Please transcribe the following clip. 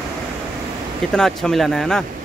कितना अच्छा मिलाना है ना।